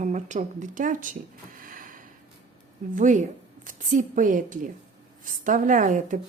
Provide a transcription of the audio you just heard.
Гамачок дитячий. Ви в ці петлі вставляєте.